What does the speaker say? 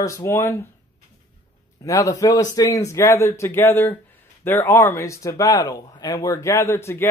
Verse 1. Now the Philistines gathered together their armies to battle, and were gathered together.